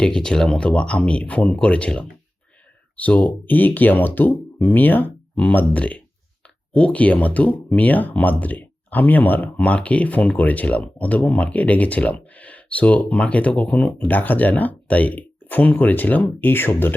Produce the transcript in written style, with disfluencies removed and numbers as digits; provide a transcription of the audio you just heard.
ডেকেছিলাম অথবা আমি ফোন করেছিলাম। সো ই কিয়ামাতু মিয়া মাদ্রে, ও কিয়ামাতু মিয়া মাদ্রে, আমি আমার মাকে ফোন করেছিলাম অথবা মাকে ডেকেছিলাম। সো মাকে তো কখনো ডাকা যায় না, তাই ফোন করেছিলাম এই শব্দটা।